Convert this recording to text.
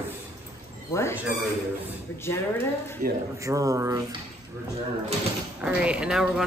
What? Regenerative. Regenerative? Yeah. Regenerative. Regenerative. All right, and now we're going.